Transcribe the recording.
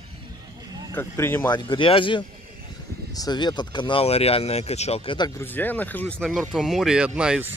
Как принимать грязи. Совет от канала «Реальная качалка». Итак, друзья, я нахожусь на Мертвом море, и одна из